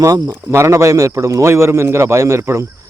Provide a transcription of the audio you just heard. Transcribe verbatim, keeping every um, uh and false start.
மரண பயம் ஏற்படும், நோய் வரும் என்கிற பயம் ஏற்படும்.